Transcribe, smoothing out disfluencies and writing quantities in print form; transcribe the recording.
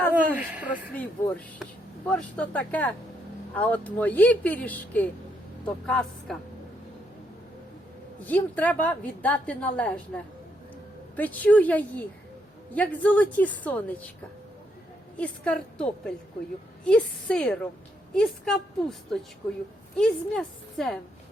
Розказуєш про свій борщ. Борщ то таке, а от мої пиріжки то казка. Їм треба віддати належне. Печу я їх, як золоті сонечка, із картопелькою, із сиром, із капусточкою, із м'ясцем.